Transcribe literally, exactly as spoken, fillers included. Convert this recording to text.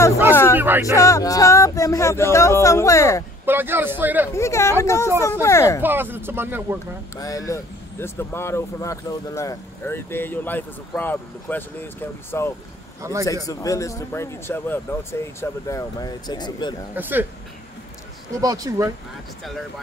Uh, right now. Chop, chop them have to go somewhere. But I gotta say that. He gotta go somewhere. Something positive to my network, man. Man, look, this the motto for my clothing line. Every day in your life is a problem. The question is, can we solve it? It takes I like that. a village to bring each other up. Don't tear each other down, man. It takes a village. That's it. What about you, Ray? I just tell everybody.